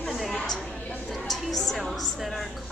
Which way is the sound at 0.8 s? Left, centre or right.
Left.